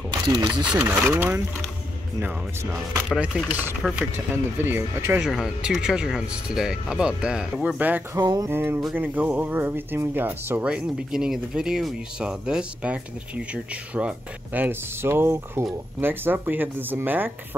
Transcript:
Dude, is this another one? No, it's not. But I think this is perfect to end the video. A treasure hunt. Two treasure hunts today. How about that? We're back home and we're gonna go over everything we got. So right in the beginning of the video, you saw this Back to the Future truck. That is so cool. Next up, we have the Zamac.